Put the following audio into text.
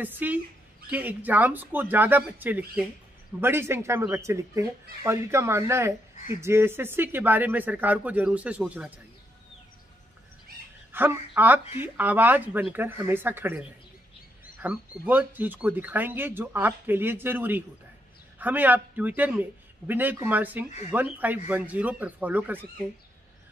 SSC के exams को ज़्यादा बच्चे लिखते हैं, बड़ी संख्या में बच्चे लिखते हैं और इनका मानना है कि जेएसएससी के बारे में सरकार को ज़रूर से सोचना चाहिए। हम आपकी आवाज़ बनकर हमेशा खड़े रहेंगे। हम वो चीज़ को दिखाएंगे जो आपके लिए ज़रूरी होता है। हमें आप ट्विटर में विनय कुमार सिंह 1510 पर फॉलो कर सकते हैं।